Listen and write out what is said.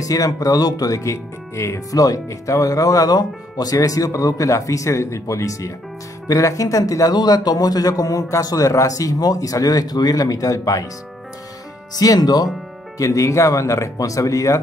Si eran producto de que Floyd estaba drogado o si había sido producto de la asfixia del policía. Pero la gente ante la duda tomó esto ya como un caso de racismo y salió a destruir la mitad del país. Siendo que endilgaban la responsabilidad.